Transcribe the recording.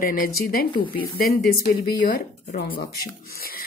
Energy than 2p. Then this will be your wrong option.